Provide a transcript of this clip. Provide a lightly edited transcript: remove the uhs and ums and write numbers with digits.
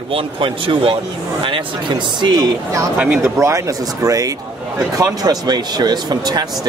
1.2 watt, and as you can see, I mean, the brightness is great, the contrast ratio is fantastic.